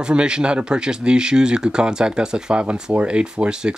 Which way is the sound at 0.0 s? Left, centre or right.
Centre.